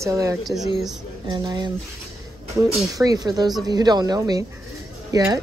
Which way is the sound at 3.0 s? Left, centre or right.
Centre.